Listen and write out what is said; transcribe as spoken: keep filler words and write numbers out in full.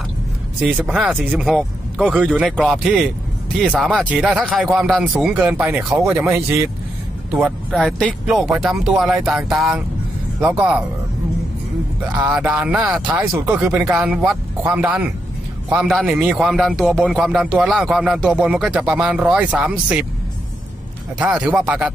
สี่สิบห้า สี่สิบหกก็คืออยู่ในกรอบที่ที่สามารถฉีดได้ถ้าใครความดันสูงเกินไปเนี่ยเขาก็จะไม่ให้ฉีด ตรวจติ๊กโรคประจำตัวอะไรต่างๆแล้วก็ ด่านหน้าท้ายสุดก็คือเป็นการวัดความดัน ความดันเนี่ยมีความดันตัวบนความดันตัวล่างความดันตัวบนมันก็จะประมาณหนึ่งร้อยสามสิบ ถ้าถือว่าปก